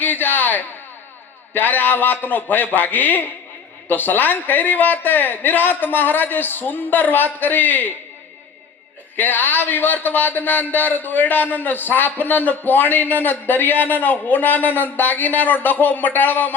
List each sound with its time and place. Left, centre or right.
0.0 s a sound: left
1.5 s speech: left
9.1 s speech: left